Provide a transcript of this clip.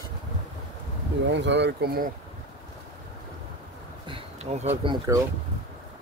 Y vamos a ver cómo quedó.